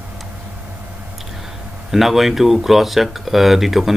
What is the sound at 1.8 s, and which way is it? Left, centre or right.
Speech, centre.